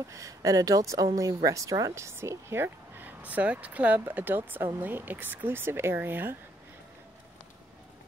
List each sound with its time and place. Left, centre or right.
0.1 s speech: right